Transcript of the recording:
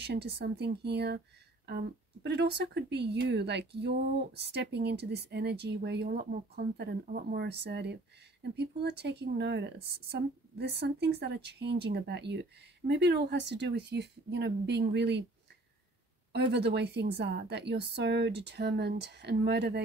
To something here. But it also could be you, like you're stepping into this energy where you're a lot more confident, a lot more assertive, and people are taking notice. There's some things that are changing about you. Maybe it all has to do with you, you know, being really over the way things are, that you're so determined and motivated.